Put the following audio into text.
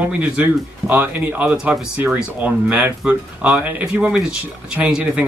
Want me to do any other type of series on Madfut, and if you want me to change anything